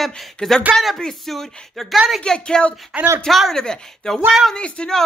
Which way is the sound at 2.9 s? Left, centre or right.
Right.